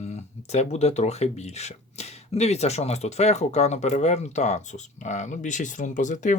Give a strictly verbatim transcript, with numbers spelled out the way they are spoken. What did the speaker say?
Це буде трохи більше. Дивіться, що у нас тут: Феху, Кано перевернута, Ансус. Ну, більшість рун позитивних.